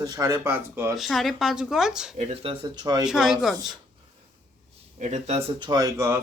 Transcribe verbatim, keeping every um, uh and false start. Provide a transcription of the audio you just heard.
সাড়ে পাঁচ গজ। সাড়ে পাঁচ গজ। এটাতে আছে ছয় গজ। ছয় গজ। এটাতে আছে ছয় গজ।